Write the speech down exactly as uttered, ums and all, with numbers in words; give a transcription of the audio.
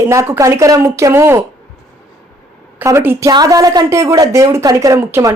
నాకు కనికరం ముఖ్యము. కాబట్టి త్యాగాల కంటే కూడా దేవుడు కనికరం ముఖ్యం.